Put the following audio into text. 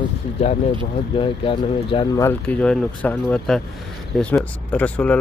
सी जाने, बहुत जो है क्या नाम है जान माल की जो है नुकसान हुआ था। इसमें रसूल।